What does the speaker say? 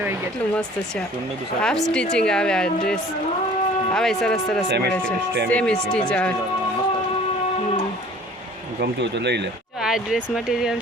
કેટલું મસ્ત છે. હાફ સ્ટિચિંગ આવે આ ડ્રેસ. આવાય સરસ સરસ મળે છે. સેમી સ્ટીચ આવે. ગમતું હોય તો લઈ લે. આ ડ્રેસ મટીરિયલ.